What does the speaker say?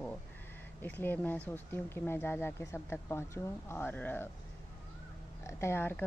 इसलिए मैं सोचती हूँ कि मैं जा जा के सब तक पहुँचूँ और तैयार।